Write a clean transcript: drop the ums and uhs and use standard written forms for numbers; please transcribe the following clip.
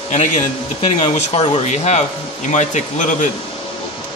And again, depending on which hardware you have, it might take a little bit.